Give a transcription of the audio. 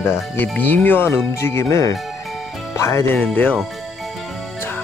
이게 미묘한 움직임을 봐야 되는데요. 자,